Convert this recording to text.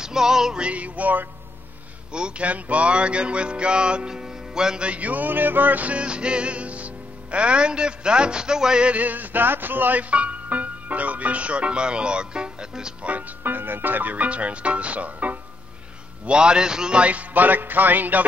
Small reward. Who can bargain with God when the universe is his? And if that's the way it is, that's life. There will be a short monologue at this point, and then Tevye returns to the song. What is life but a kind of